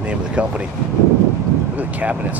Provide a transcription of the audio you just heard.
Name of the company. Look at the cabinets.